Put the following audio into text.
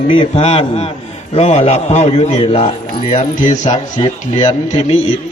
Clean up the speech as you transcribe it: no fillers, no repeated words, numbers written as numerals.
มีพานรอรับเฮาอยู่นี่ละ เหรียญที่ศักดิ์สิทธิ์ เหรียญที่มีอิท